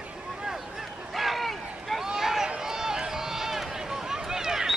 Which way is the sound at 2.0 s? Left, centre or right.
Centre.